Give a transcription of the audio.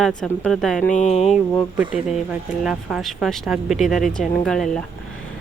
ಸಂಪ್ರದಾಯನೇ ಹೋಗ್ಬಿಟ್ಟಿದೆ. ಇವಾಗೆಲ್ಲ fast fast ಆಗಿಬಿಟ್ಟಿದ್ದಾರೆ ಜನಗಳೆಲ್ಲ.